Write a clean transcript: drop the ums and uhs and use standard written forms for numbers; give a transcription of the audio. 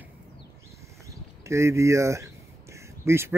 Okay, the leaf spring.